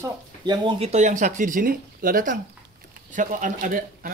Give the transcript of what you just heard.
Yang wong kito yang saksi di sini lah datang. Siapa ada anak?